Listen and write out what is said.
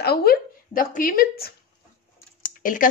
الأول ده قيمة.